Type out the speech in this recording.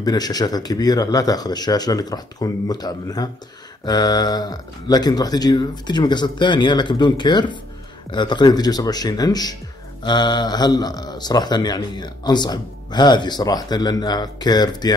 الشاشات الكبيرة لا تاخذ الشاشة لأنك راح تكون متعب منها. لكن راح تجي مقاسات ثانية لكن بدون curve، تقريبا تجي 27 انش. هل صراحة يعني انصح بهذه صراحة لأنها curved.